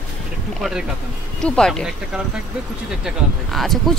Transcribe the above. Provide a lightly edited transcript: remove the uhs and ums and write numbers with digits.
এটা টু পার্টের কাতান। টু পার্টের। একটা কালার থাকবে, কুচিতে একটা কালার থাকবে। আচ্ছা।